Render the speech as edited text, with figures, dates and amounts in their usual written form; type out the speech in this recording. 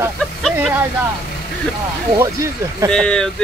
R$100 o rodízio. Meu Deus.